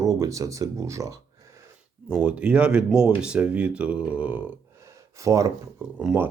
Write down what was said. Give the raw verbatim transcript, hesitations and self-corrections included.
Робиться, це був жах. От. І я відмовився від е, фарб.